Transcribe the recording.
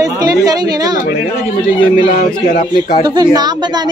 Escalate करेंगे ना। बोलेगा ना कि मुझे ये मिला, उसके बाद आपने कार्ड तो फिर नाम बताने।